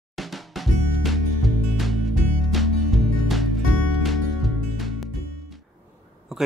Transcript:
Ok.